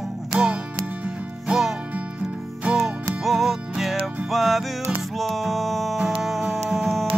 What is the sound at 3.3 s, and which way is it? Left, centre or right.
Music, centre.